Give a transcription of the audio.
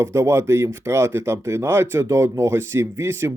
Вдавати їм втрати там 13 до 1, 7, 8.